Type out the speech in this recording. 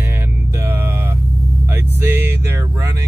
And I'd say they're running.